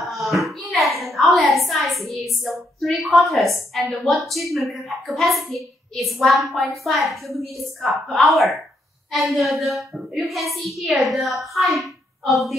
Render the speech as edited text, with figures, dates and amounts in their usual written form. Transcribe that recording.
Inlet and outlet size is 3/4, and the water treatment capacity is 1.5 cubic meters per hour. And you can see here the pipe of the